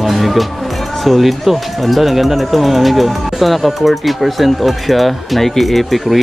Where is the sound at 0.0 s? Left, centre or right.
Centre.